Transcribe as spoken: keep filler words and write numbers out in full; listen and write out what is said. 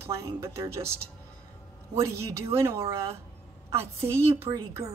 Playing, but they're just, what are you doing, Aura? I see you, pretty girl.